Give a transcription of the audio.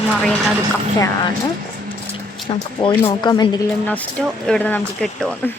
എന്ന് പറയുന്ന ഒരു കഫേയാണ്. നമുക്ക് പോയി നോക്കാം എന്തെങ്കിലും നൊസ്റ്റോ ഇവിടെ നമുക്ക് കിട്ടുമെന്ന്.